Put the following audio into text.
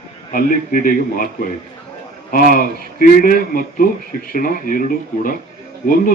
ಅಲ್ಲಿ ಕ್ರೀಡೆಗೆ ಮಹತ್ವ ಇದೆ. ಆ ಕ್ರೀಡೆ ಮತ್ತು ಶಿಕ್ಷಣ ಎರಡೂ ಕೂಡ ಒಂದು.